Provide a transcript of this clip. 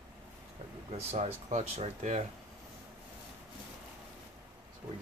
It's got a good size clutch right there. So we